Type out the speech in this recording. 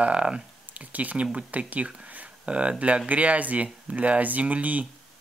Каких-нибудь таких, для грязи, для земли.